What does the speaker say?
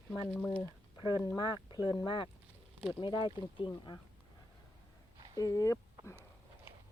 มันมือเพลินมากเพลินมาก หยุดไม่ได้จริงๆอ่ะ อึบ